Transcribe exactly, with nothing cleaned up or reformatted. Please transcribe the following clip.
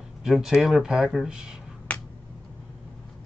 Jim Taylor, Packers.